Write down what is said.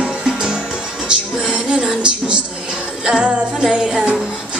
She went in on Tuesday, 11 a.m.